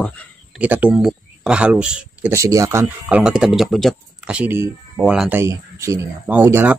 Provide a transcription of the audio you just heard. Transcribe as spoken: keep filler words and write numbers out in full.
Kita tumbuk halus, kita sediakan. Kalau nggak kita bejek-bejek, kasih di bawah lantai sininya. Mau jalan.